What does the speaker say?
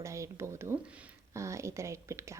ಇಡ್ಬೋದು. ಈ ಥರ ಇಟ್ಬಿಟ್ಟು.